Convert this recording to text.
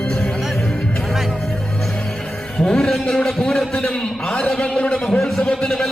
പൂരങ്ങളുടെ പൂരത്തിനും ആരവങ്ങളുടെ മഹോത്സവത്തിനും.